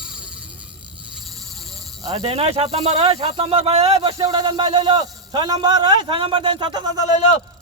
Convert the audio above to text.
দেন 7 নম্বর, এই 7 নম্বর ভাই, এই বসে উঠে দেন ভাই, লইলো। 6 নম্বর, এই 6 নম্বর দেন, চাচা চাচা লইলো।